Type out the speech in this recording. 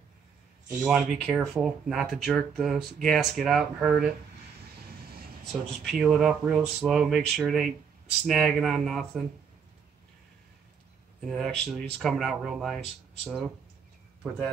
And you want to be careful not to jerk the gasket out and hurt it. So just peel it up real slow, make sure it ain't snagging on nothing. And it actually is coming out real nice. So put that